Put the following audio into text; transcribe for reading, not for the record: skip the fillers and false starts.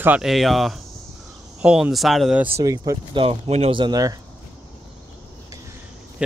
Cut a hole in the side of this so we can put the windows in there.